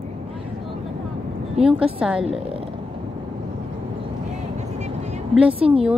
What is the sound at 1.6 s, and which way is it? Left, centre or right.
Speech, centre.